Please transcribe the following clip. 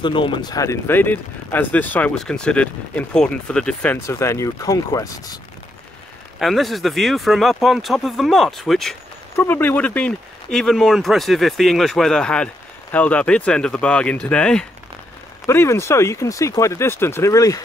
The Normans had invaded, as this site was considered important for the defence of their new conquests. And this is the view from up on top of the motte, which probably would have been even more impressive if the English weather had held up its end of the bargain today. But even so, you can see quite a distance, and it really